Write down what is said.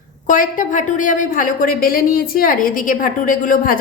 কয়েকটা ভাটুরে আমি ভালো করে বেলে নিয়েছি, আর এদিকে ভাটুরেগুলো ভাজা।